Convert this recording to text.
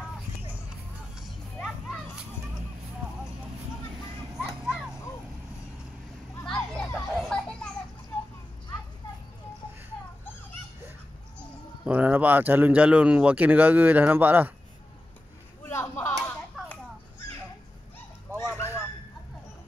Oh, dah nampak calon-calon wakil negara dah nampak dah.